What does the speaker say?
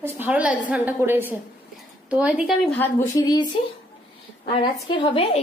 বেশ ভালো লাগছে স্নানটা করে এসে। তো এদিকে আমি ভাত বসিয়ে দিয়েছি, আর আজকের হবে।